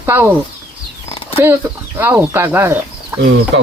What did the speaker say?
949ก็ได้ เออเก้า